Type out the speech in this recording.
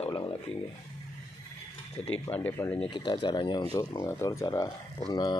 Ulang lagi ya. Jadi pandai-pandainya kita caranya untuk mengatur cara purna.